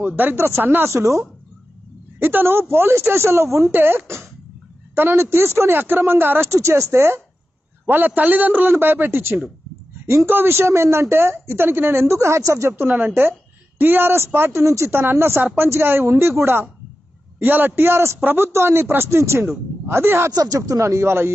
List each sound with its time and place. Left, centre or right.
0.0 s a man's voice: right
0.4 s speech: right
0.8 s speech: right
2.1 s a woman's voice: right
6.5 s speech: right
7.8 s a man's voice: right
8.7 s a woman's voice: right
10.0 s speech: right
12.7 s a woman's voice: right
14.9 s a woman's voice: right
17.4 s a woman's voice: right
18.2 s speech: right
19.9 s speech: right
20.8 s speech: right